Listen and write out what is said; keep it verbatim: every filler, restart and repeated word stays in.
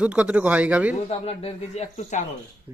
দুধ কতটুকু হয় এই গাভীর? দুধ আপনার দেড় কেজি একটু চার হবে।